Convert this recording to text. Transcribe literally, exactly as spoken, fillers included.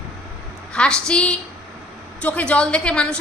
হাসছি, চোখে জল দেখে মানুষের।